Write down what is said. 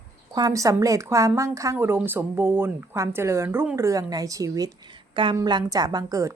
ความสำเร็จความมั่งคั่งอุดมสมบูรณ์ ความเจริญรุ่งเรืองในชีวิตกำลังจะบังเกิด